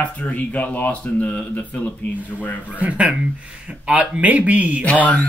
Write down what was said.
After he got lost in the Philippines or wherever. Maybe.